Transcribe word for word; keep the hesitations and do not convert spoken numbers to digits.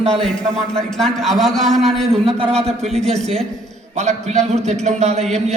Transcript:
ఉండాలి, ఎట్లా మాట్లాడాలి, ఇట్లాంటి అవగాహన అనేది ఉన్న తర్వాత పెళ్లి చేస్తే వాళ్ళకి పిల్లలు పుడితే ఎట్లా ఉండాలి, ఏం.